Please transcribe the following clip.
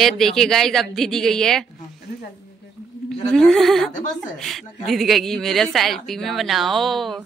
ये देखिए गाइस, अब दीदी गई है। दीदी कहेगी मेरा सेल्फी में बनाओ।